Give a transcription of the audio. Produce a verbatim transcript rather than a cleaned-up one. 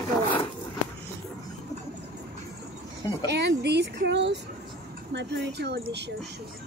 Go up. And these curls, my ponytail would be so short.